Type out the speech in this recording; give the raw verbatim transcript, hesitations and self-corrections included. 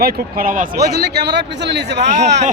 ভাই খুব খারাপ আছে। ওই জন্য ক্যামেরার পিছনে নিয়েছে ভাই।